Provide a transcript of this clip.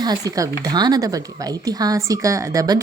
ಐತಿಹಾಸಿಕ ವಿಧಾನದ ಬಗ್ಗೆ, ಐತಿಹಾಸಿಕದ ಬಗ್ಗೆ.